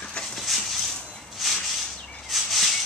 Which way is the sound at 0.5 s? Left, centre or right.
Centre.